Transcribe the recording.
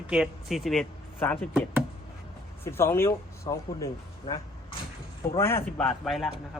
7 41 37 12 นิ้ว2คูณ1นะ650 บาทใบละนะครับ